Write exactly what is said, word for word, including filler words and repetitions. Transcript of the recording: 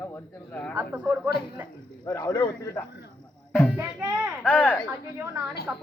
அந்த சோடு கூட இல்ல. அவளே ஒத்துக்கிட்டா. ஏங்க, ஐயோ, நானே கப்பு.